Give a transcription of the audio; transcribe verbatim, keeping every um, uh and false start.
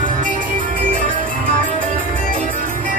(no speech)